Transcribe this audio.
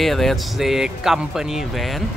That's the company van.